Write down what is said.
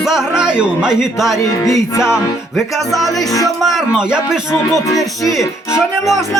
Заграю на гітарі бійцям. Ви казали, що марно, я пишу тут вірші, що не можна.